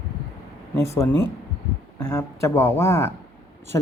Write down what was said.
ในส่วนนี้นะครับจะบอกว่า